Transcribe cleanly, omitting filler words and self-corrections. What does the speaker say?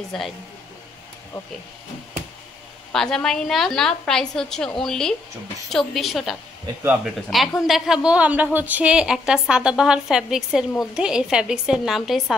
Design. ওকে, পাজামা inner না, price হচ্ছে only 2400 টাকা। একটু আপডেট আছে। এখন দেখাবো আমরা হচ্ছে একটা সাদাবাহার ফ্যাব্রিক্সের মধ্যে, এই ফ্যাব্রিক্সের নামটাই।